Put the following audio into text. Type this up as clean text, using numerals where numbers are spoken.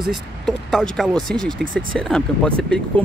Total de calor assim, gente, tem que ser de cerâmica, não pode ser perigo.